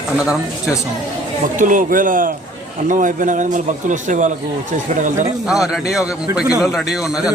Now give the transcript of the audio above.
అన్నదానం చేస్తాము. భక్తులు ఒకవేళ అన్నం అయిపోయినా కానీ మళ్ళీ భక్తులు వస్తే వాళ్ళకు చేసి పెట్టగలుగుతారా? రెడీ, ఒక 30 కిలోలు రెడీగా ఉన్నది.